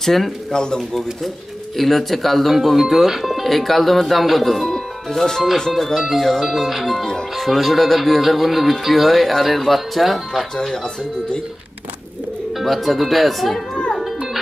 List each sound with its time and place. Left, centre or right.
0.0 s speech: centre
0.5 s speech: centre
0.7 s speech: centre
4.7 s music: centre
5.7 s speech: centre
12.5 s speech: centre